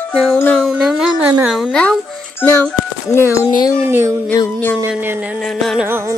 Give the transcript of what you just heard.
No, no, no, no, no, no, no, no, no, no, no, no, no, no, no, no, no, no, no.